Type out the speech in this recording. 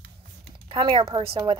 Come here, person with